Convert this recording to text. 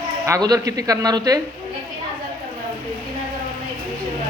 अगोदर किती करणार होते? 3000 करणार होते, 3000वरनं 2100.